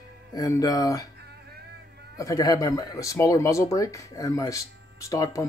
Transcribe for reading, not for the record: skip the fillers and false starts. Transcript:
And I think I had my smaller muzzle brake and my stock pump.